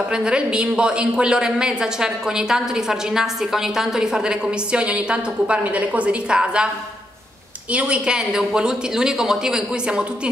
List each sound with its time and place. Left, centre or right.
0.1 s a woman's voice: centre
7.7 s a woman's voice: centre